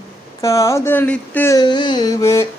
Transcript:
காதலித்து.